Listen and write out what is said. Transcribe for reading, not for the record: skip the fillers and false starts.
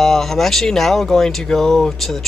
I'm actually now going to go to the